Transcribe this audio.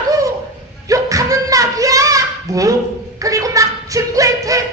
욕하는 막이야. 뭐? 그리고 막 친구한테.